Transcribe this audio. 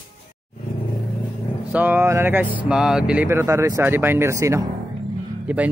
So, ano na guys, mag-deliver tayo sa Divine Mercy, no? Divine.